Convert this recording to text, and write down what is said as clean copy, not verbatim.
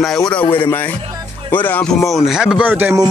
Night. What up with it, man? What up? I'm promoting. Happy birthday, Moo.